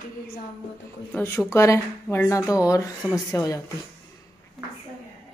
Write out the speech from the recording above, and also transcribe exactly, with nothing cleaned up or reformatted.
Exam हुआ तो कोई तो शुक्र है, वरना तो और समस्या हो जाती।